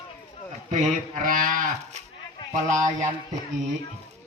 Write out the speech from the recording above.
ปีรา ปลายันติ